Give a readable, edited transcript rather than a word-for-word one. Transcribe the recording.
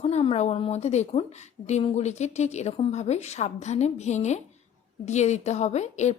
এখন আমরা ওর মধ্যে দেখুন ডিমগুলিকে ঠিক এরকমভাবে সাবধানে ভেঙে দিয়ে দিতে হবে।